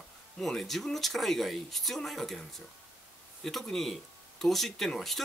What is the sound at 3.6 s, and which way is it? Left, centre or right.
Speech, centre.